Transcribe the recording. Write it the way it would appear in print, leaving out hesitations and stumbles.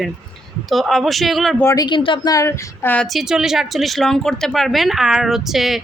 তো অবশ্যই এগুলোর বডি কিন্তু আপনার 46-48 লং করতে পারবেন। আর হচ্ছে।